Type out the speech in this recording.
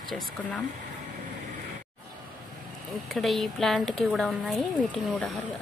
చేసుకుందాం. ఇక్కడ ఈ ప్లాంట్కి కూడా ఉన్నాయి, వీటిని కూడా.